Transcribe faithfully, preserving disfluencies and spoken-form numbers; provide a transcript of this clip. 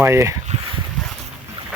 Має.